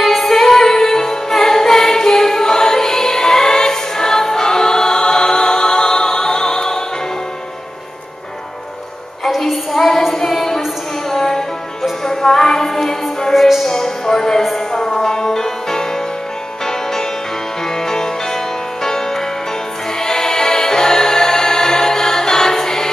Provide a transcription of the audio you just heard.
Siri, and thank you for the extra phone. And he said his name was Taylor, which provides the inspiration for this poem. Taylor the